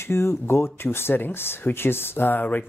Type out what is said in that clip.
To go to settings, which is right